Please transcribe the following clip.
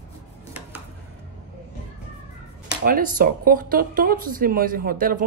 Olha só, cortou todos os limões em rodela.